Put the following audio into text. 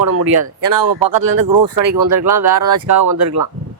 பண்ண முடியாது. ஏன்னா அவங்க பக்கத்துலேருந்து குரூப் ஸ்டடிக்கு வந்திருக்கலாம், வேறு ஏதாச்சுக்காக வந்திருக்கலாம்.